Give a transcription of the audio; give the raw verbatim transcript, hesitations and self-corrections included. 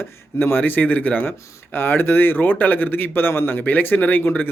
இந்த மாதிரி செய்திருக்கிறாங்க. அடுத்தது ரோட்டு அளக்கிறதுக்கு இப்போ தான் வந்தாங்க. இப்போ எலெக்ஷன் இறங்கி கொண்டிருக்கு.